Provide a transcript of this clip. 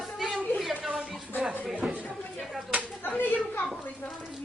Тимку, яка вам більш подобається. Та в неї рука болить, вона не.